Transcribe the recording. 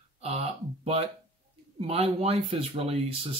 But my wife is really